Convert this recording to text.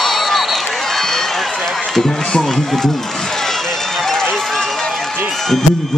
The pass ball is incomplete. Intended.